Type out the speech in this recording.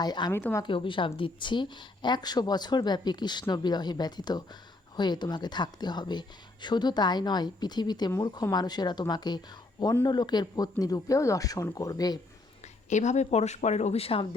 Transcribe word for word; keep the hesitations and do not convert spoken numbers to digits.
তাই আমি তোমাকে অভিশাপ দিচ্ছি, একশো বছর ব্যাপী কৃষ্ণ বিরহে ব্যথিত হয়ে তোমাকে থাকতে হবে। শুধু তাই নয়, পৃথিবীতে মূর্খ মানুষেরা তোমাকে অন্য লোকের পত্নী রূপেও দর্শন করবে। এভাবে পরস্পরের অভিশাপ।